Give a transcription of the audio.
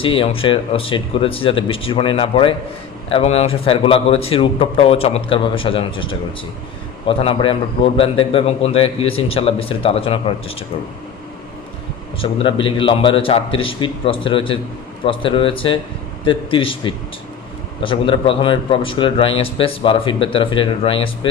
এই অংশে শেড করেছি যাতে বৃষ্টির পানি না পড়ে, এবং এই অংশে ফেরগোলা করেছি, রুফটপটাও চমৎকারভাবে সাজানোর চেষ্টা করেছি। কথা না বাড়িয়ে আমরা ফ্লোর প্ল্যান দেখবো এবং কোন জায়গায় কী রয়েছে ইনশাল্লাহ বিস্তারিত আলোচনা করার চেষ্টা করব। দর্শক বন্ধুরা, বিল্ডিংটির লম্বায় রয়েছে 38 ফিট, প্রস্থে রয়েছে 33 ফিট। দর্শক বন্ধুরা, প্রথমে প্রবেশ করলে drawing space, 12 feet বা 13 ফিটের ড্রয়িং স্পেস।